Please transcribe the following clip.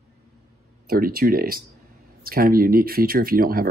32 days. It's kind of a unique feature if you don't have a